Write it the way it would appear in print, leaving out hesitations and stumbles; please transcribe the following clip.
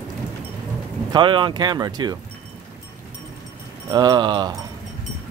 Caught it on camera too.